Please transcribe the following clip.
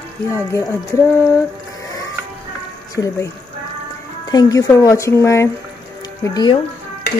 ये आ गया अदरक। चलिए भाई, thank you for watching my video.